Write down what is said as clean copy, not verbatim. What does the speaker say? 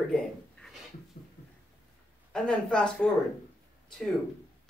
Game. And then fast forward to